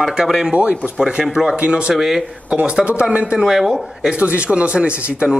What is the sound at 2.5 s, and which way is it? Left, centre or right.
Speech, right.